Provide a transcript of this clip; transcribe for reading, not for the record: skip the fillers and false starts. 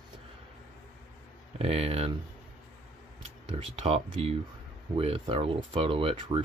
And there's a top view with our little Photoetch roof